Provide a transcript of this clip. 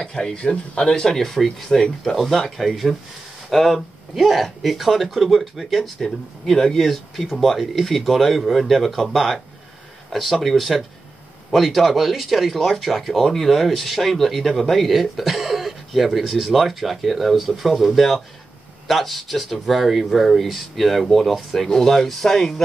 Occasion, I know it's only a freak thing, but on that occasion, yeah, it kind of could have worked a bit against him. And, you know, years people might, if he'd gone over and never come back, and somebody would have said, well, he died. Well, at least he had his life jacket on, you know. It's a shame that he never made it. But yeah, but it was his life jacket that was the problem. Now, that's just a very, very, you know, one-off thing. Although saying